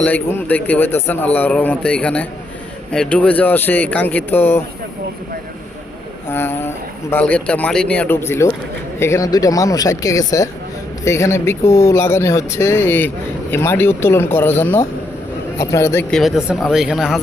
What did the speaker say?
আলাইকুম। দেখতে পাইতেছেন আল্লাহর রহমতে এখানে ডুবে যাওয়া সেই কাঙ্ক্ষিত বালগেটটা মাটি নিয়ে ডুবছিল। এখানে দুইটা মানুষ আটকে গেছে। তো এখানে বিকু লাগানো হচ্ছে এই মাটি উত্তোলন করার জন্য। আপনারা দেখতে পাইতেছেন। আর এখানে।